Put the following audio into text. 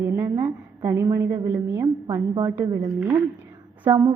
என்னென்ன? தனிமனித விழுமியம், பண்பாட்டு விழுமியம், சமூக.